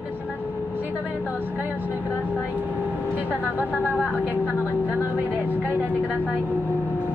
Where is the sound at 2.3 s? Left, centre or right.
Left.